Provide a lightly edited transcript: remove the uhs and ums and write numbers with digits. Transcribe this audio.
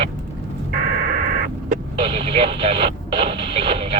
41